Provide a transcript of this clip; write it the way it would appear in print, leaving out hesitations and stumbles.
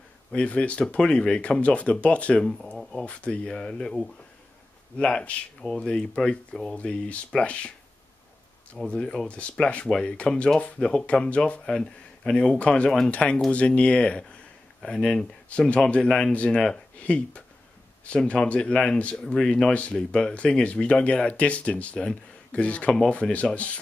If it's the pulley rig, it comes off the bottom of the little latch or the brake or the splash or the splash weight. It comes off, the hook comes off, and it all kinds of untangles in the air. And then sometimes it lands in a heap. Sometimes it lands really nicely. But the thing is, we don't get that distance then, because it's come off and it's like